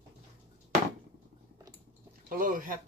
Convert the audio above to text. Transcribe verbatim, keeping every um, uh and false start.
Hello, happy.